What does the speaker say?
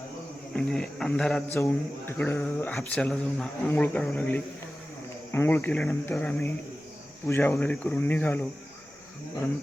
म्हणजे अंधारात जाऊन तिकडं हापशाला जाऊन आंघोळ करावं लागली. आंघोळ केल्यानंतर आम्ही पूजा वगैरे करून निघालो. परंतु.